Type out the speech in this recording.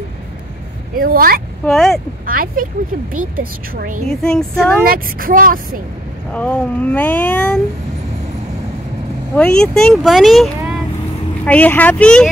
You know what? What? I think we can beat this train. You think so? To the next crossing. Oh man. What do you think, Bunny? Yes. Are you happy?